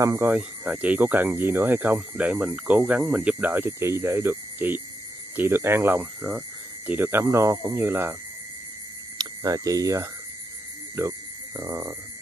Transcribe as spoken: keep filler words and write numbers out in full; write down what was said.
Thăm coi à, chị có cần gì nữa hay không để mình cố gắng mình giúp đỡ cho chị để được chị chị được an lòng đó, chị được ấm no, cũng như là à, chị được uh,